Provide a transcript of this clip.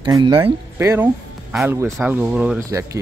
Skyline, pero algo es algo, brothers, ya que